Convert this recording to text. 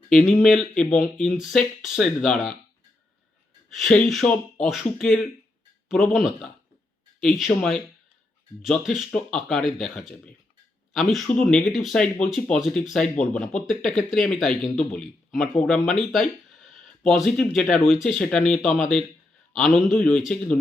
Animal এবং ইনসেক্টসের দ্বারা সেই সব অসুখের প্রবণতা এই সময় যথেষ্ট আকারে দেখা যাবে। আমি শুধু নেগেটিভ সাইড বলছি, পজিটিভ সাইড বলবো না। প্রত্যেকটা ক্ষেত্রে আমি তাই কিন্তু বলি, আমার প্রোগ্রাম মানেই তাই। পজিটিভ যেটা রয়েছে সেটা নিয়ে তো আমাদের আনন্দই রয়েছে, কিন্তু।